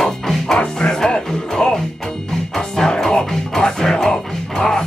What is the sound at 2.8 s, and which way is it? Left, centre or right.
Music, centre.